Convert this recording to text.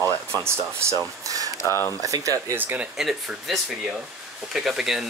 All that fun stuff. So I think that is going to end it for this video. We'll pick up again.